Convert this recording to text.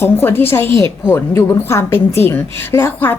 ของคนที่ใช้เหตุผลอยู่บนความเป็นจริง และความ